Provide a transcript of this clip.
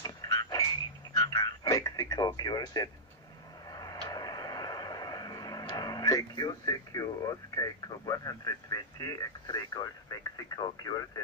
Mexico, QRZ. CQ, CQ, Oscar Echo 120, X-ray Golf Mexico, QRZ.